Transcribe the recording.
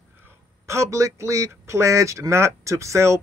Publicly pledged not to sell